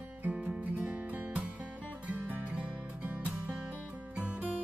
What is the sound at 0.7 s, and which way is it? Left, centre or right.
Music, right.